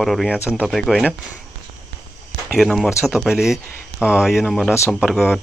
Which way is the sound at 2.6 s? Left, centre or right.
Centre.